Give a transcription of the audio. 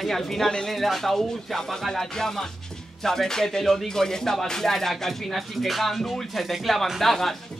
Y al final en el ataúd se apagan las llamas. Sabes que te lo digo y estaba clara, que al final sí que Gandul se te clavan dagas.